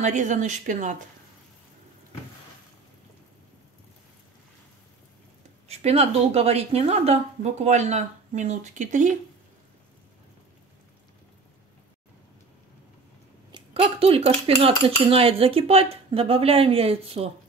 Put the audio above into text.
Нарезанный шпинат. Шпинат долго варить не надо, буквально минутки 3. Как только шпинат начинает закипать, добавляем яйцо.